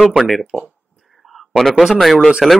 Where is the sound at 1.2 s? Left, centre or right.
Centre.